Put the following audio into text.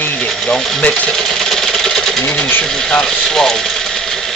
Kneading, don't mix it. Kneading should be kind of slow.